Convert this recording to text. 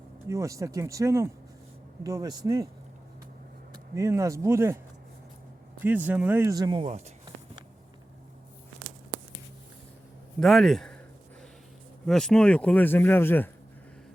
І ось таким чином до весни він у нас буде під землею зимувати. Далі, весною, коли земля вже